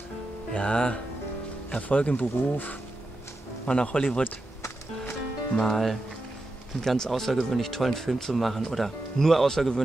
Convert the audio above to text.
Ja, Erfolg im Beruf, mal nach Hollywood, mal einen ganz außergewöhnlich tollen Film zu machen oder nur außergewöhnlich.